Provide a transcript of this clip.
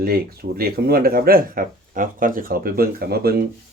เลขสูตรเลขคำนวณนะครับเด้อครับเอาก่อนสิเข้าไปเบิ่งครับมาเบิ่ง